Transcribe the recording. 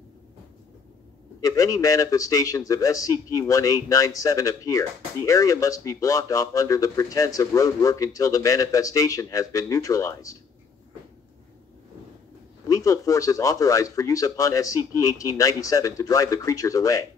If any manifestations of SCP-1897 appear, the area must be blocked off under the pretense of road work until the manifestation has been neutralized. Lethal force is authorized for use upon SCP-1897 to drive the creatures away.